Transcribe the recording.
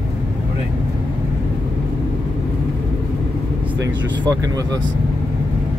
This thing's just fucking with us.